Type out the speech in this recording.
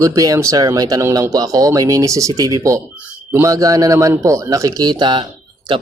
Good PM sir, may tanong lang po ako. May mini CCTV po. Gumagana naman po, nakikita.